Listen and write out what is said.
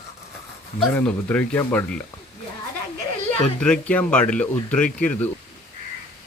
അങ്ങനെയൊന്നും ഉപദ്രവിക്കാൻ പാടില്ല. ഞാനങ്ങനെയല്ല. ഉപദ്രവിക്കാൻ പാടില്ല, ഉപദ്രവിക്കരുത്.